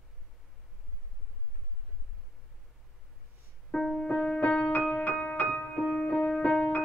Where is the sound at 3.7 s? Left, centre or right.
Centre.